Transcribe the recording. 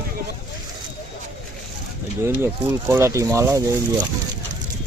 તો જોઈ લ્યો, ફૂલ ક્વોલિટી માલ હો, જોઈ લ્યો.